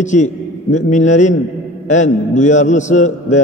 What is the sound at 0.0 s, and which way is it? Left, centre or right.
A man's voice, left.